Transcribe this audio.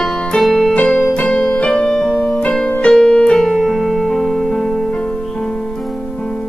(no speech)